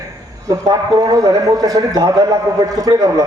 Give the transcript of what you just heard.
तर पाठपुरावा न झाल्यामुळे त्यासाठी 10-10 लाख रुपये तुकडे करावे लागतात.